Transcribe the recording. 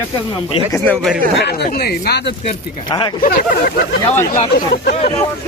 एकच नंबर. एकच नंबर आहे, बरोबर. नाही, नादच करते का? हा. यावाच लागतो.